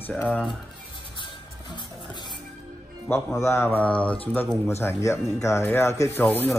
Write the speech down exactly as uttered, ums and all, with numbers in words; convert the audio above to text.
Sẽ bóc nó ra và chúng ta cùng trải nghiệm những cái kết cấu cũng như là.